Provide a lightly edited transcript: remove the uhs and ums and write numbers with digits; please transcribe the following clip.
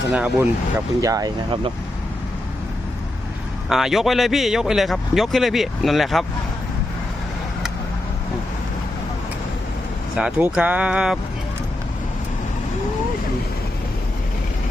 ทนาบุญกับคุณยายนะครับเนาะ ยกไว้เลยพี่ยกไว้เลยครับ ยกขึ้นเลยพี่นั่นแหละครับ สาธุครับ